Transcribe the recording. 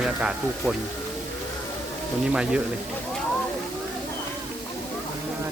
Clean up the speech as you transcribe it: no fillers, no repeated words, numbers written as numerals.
รยากาศผู้คน วันนี้มาเยอะเลย